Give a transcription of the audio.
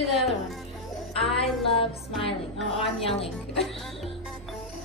The other one. I love smiling. Oh, I'm yelling.